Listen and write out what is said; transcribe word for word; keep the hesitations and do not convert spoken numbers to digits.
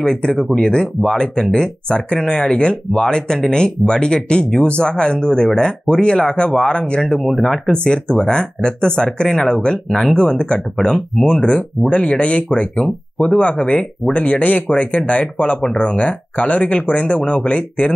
வைத்திருக்கக்கூடியது வாழைத்தண்டு. சர்க்கரை நோயாளிகள் வாழைத்தண்டினை வடிகட்டி ஜூஸாக அருந்துவதை விட பொரியலாக வாரம் இரண்டு மூன்று நாட்கள் சேர்த்து வர இரத்த சர்க்கரையின் அளவுகள் நன்கு வந்து கட்டுப்படும். மூன்று, உடல் எடையை குறைக்கும். பொதுவாகவே உடல் எடையை குறைக்க டயட் ஃபாலோ பண்றவங்க கலோரிகள் குறைந்த உணவுகளை தேர்ந்தெடுக்க.